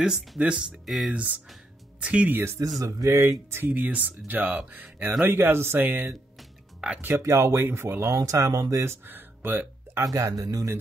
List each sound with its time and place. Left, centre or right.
0.0 s speech: centre
0.4 s speech: right
0.8 s speech: centre
1.1 s speech: right
2.4 s speech: right
2.8 s speech: right
3.6 s speech: right
5.3 s speech: right
5.9 s speech: right
6.8 s speech: right
7.2 s speech: right
7.6 s speech: right
9.0 s speech: right
9.9 s speech: right